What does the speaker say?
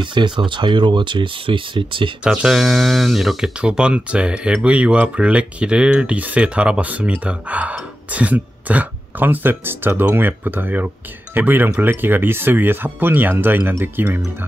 리스에서 자유로워질 수 있을지. 짜잔! 이렇게 두 번째 에브이와 블래키를 리스에 달아봤습니다. 진짜 컨셉 진짜 너무 예쁘다. 이렇게 에브이랑 블래키가 리스 위에 사뿐히 앉아있는 느낌입니다.